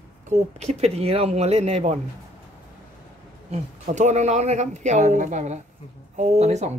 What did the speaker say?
กูคิดผิดอย่างนี้เรามึงมาเล่นในบอล ขอโทษน้องๆนะครับที่เอา บ้าไปแล้วบ้าไปแล้ว เอา ตอนนี้สอง